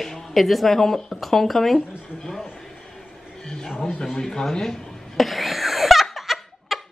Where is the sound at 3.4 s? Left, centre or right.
Centre.